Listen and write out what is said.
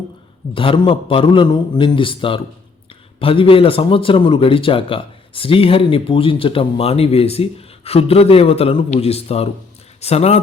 ధర్మ పరులను నిందిస్తారు. 10,000 సంవత్సరములు గడిచాక శ్రీహరిని పూజించటం మానివేసి క్షుద్రదేవతలను పూజిస్తారు. సనాతన.